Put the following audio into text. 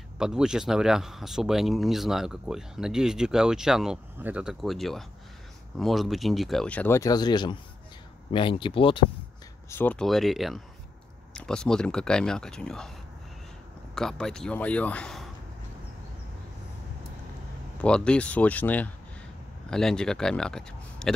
Подвой, честно говоря, особо я не знаю какой. Надеюсь, дикая алыча, ну, это такое дело. Может быть, и не дикая алыча. Давайте разрежем мягенький плод. Сорт Лэри Н. Посмотрим, какая мякоть у него. Капает, ё-моё. Плоды сочные. Гляньте, какая мякоть. Это